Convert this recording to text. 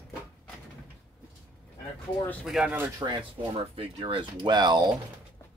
And of course, we got another Transformer figure as well.